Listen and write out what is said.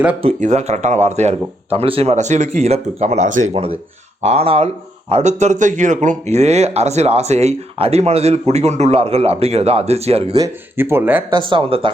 இழப்பு, இதுதான் கரெக்டான வார்த்தையாக இருக்கும். தமிழ் சினிமா ரசிகர்களுக்கு இழப்பு கமல் அரசியலுக்கு போனது. ஆனால் அடுத்தடுத்த ஹீரோக்களும் இதே அரசியல் ஆசையை அடிமனதில் குடிகொண்டுள்ளார்கள் அப்படிங்கிறது தான் அதிர்ச்சியாக இருக்குது. இப்போ லேட்டஸ்ட்டாக வந்த.